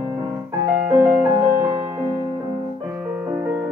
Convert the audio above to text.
(no speech)